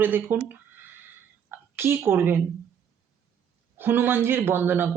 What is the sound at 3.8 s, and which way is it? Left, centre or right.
Speech, right.